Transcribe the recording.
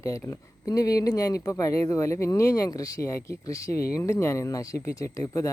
ആയിരുന്നു. പിന്നെ വീണ്ടും ഞാനിപ്പോൾ പഴയതുപോലെ പിന്നെയും ഞാൻ കൃഷിയാക്കി. കൃഷി വീണ്ടും ഞാൻ നശിപ്പിച്ചിട്ട് ഇപ്പോൾ.